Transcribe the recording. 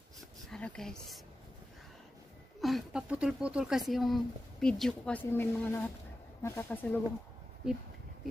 Hello guys. Paputol-putol kasi yung video ko kasi may mga nakakasalubong.